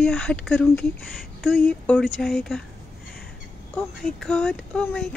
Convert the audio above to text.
हट करूँगी तो ये उड़ जाएगा। Oh my God, oh my.